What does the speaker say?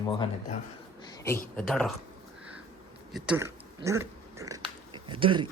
ಮೋಹನ್ ಎದ್ದ. ಏಯ್ ಎದ್ದಾಡ್ರ, ಎದ್ದೇಳ್ರಿ ಎದ್ದೇಳ್ರಿ ಎದ್ದೇಳ್ರಿ.